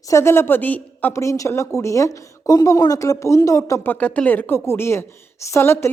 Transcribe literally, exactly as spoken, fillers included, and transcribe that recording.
செதலபதி அப்படின்னு சொல்லக்கூடிய கும்பகோணத்தில் பூந்தோட்டம் பக்கத்தில் இருக்கக்கூடிய ஸ்தலத்தில்.